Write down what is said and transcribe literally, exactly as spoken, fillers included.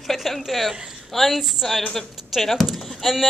Put them through one side of the potato, and then.